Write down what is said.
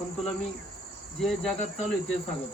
पण तुला मी जे जगात चालू आहे ते सांगतो.